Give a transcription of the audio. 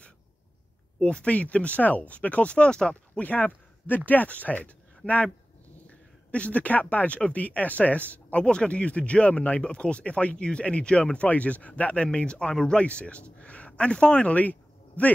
Or feed themselves. Because first up, we have the Death's Head. Now, this is the cap badge of the SS. I was going to use the German name, but of course, if I use any German phrases, that then means I'm a racist. And finally, this.